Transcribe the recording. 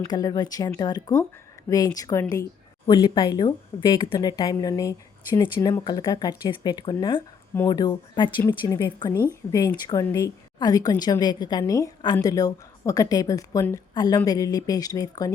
Colour వచ్చేంత వరకు వేయించుకోండి. ఉల్లిపాయలు వేగుతున్న టైంలోనే చిన్న చిన్న ముక్కలుగా కట్ చేసి పెట్టుకున్న 3 పచ్చిమిర్చిని వేసుకొని వేయించుకోండి. అవి కొంచెం వేగగానే అందులో 1 టేబుల్ స్పూన్ అల్లం వెల్లుల్లి పేస్ట్ వేసుకొని.